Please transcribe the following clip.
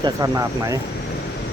จะขนาดไหน